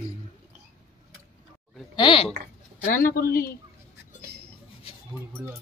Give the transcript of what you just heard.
হ্যাঁ, রান্না করলি।